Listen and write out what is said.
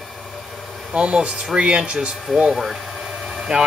Almost 3 inches forward. Now